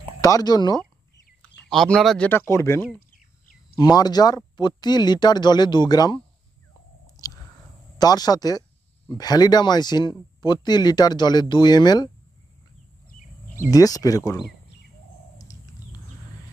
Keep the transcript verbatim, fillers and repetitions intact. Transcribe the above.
তার জন্য আপনারা যেটা করবেন, মার্জার প্রতি লিটার জলে দু গ্রাম, তার সাথে ভ্যালিডামাইসিন প্রতি লিটার জলে দু এমএল দিয়ে স্প্রে করুন।